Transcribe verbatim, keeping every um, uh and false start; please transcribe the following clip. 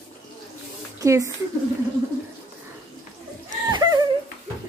Kiss.